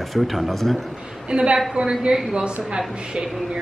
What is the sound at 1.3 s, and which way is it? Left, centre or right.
Speech, right.